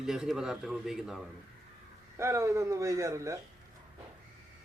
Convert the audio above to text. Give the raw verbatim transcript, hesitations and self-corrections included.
ലഹരി പദാർത്ഥങ്ങൾ ഉപയോഗിക്കുന്ന ആളാണോ? ഞാനോ ഇതൊന്നും ഉപയോഗിക്കാറില്ല.